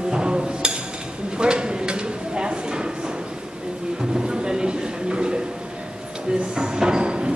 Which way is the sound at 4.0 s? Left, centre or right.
Right.